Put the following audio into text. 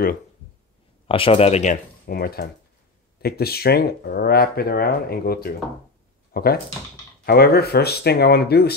I'll show that again one more time. Take the string, wrap it around, and go through. Okay? However, first thing I want to do is